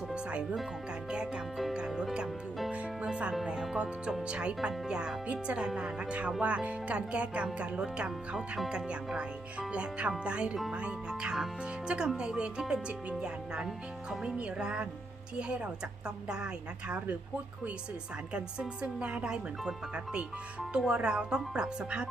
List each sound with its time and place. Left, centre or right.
0.1 s music: right
1.1 s speech: centre
2.7 s music: right
3.4 s speech: centre
18.3 s speech: right